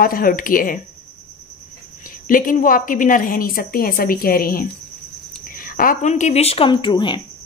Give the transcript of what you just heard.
Hurt किया है, लेकिन वो आपके बिना रह नहीं सकते, ऐसा भी कह रहे हैं। आप उनकी wish come true हैं।